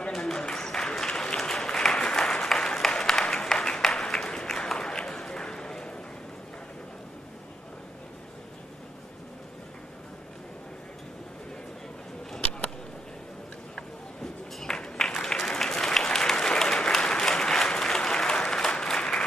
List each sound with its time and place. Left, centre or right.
0.1 s applause: centre
12.4 s a sound: left
13.7 s applause: centre